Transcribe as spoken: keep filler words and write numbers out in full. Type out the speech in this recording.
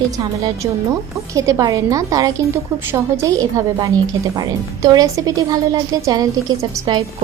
ঝামেলার জন্য খেতে পারেন না, তারা কিন্তু খুব সহজেই এভাবে বানিয়ে খেতে পারেন। তো রেসিপিটি ভালো লাগলে চ্যানেলটিকে সাবস্ক্রাইব।